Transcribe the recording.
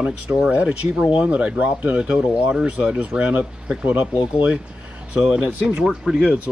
Store. I had a cheaper one that I dropped in a tote of water, so I just ran up, picked one up locally. So, and it seems to work pretty good. So